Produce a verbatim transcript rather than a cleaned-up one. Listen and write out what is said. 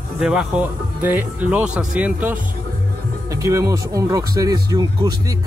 Debajo de los asientos, aquí vemos un Rock Series y un Acoustic.